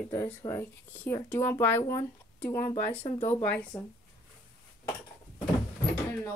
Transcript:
This right here. Do you want to buy one? Do you want to buy some? Go buy some. I don't know.